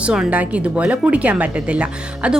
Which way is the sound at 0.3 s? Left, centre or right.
Right.